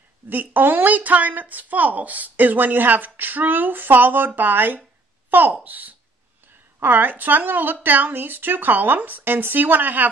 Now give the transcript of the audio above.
The only time it's false is when you have true followed by false. All right, so I'm going to look down these two columns and see when I have